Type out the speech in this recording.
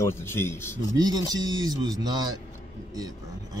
With the cheese. The vegan cheese was not it, bro. I